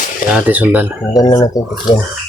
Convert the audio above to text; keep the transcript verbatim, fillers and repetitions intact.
Kailangan natin sundan. Sundan lang natin ito.